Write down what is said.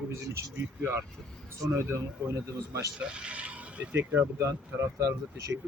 Bu bizim için büyük bir artı. Son oynadığımız maçta tekrar buradan taraftarımıza teşekkür.